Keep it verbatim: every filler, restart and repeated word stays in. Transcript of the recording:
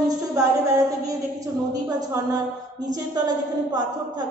নিশ্চয়ই বাইরে বেড়াতে গিয়ে দেখেছো, নদী বা ঝর্ণার নিচের তলায় যেখানে পাথর থাকে।